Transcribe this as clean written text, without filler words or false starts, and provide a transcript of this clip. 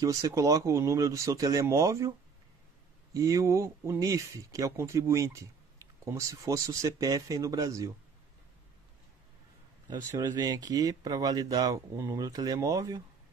Que você coloca o número do seu telemóvel e o NIF, que é o contribuinte, como se fosse o CPF aí no Brasil. Aí os senhores vêm aqui para validar o número do telemóvel.